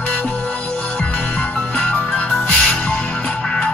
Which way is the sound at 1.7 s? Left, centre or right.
Left.